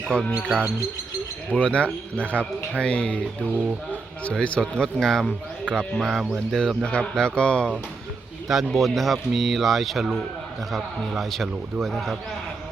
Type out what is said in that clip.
ก็มีการ บูรณะนะครับ ให้ดูสวยสดงดงามกลับมาเหมือนเดิมนะครับ แล้วก็ ด้านบนนะครับมีลายฉลุนะครับ มีลายฉลุด้วยนะครับ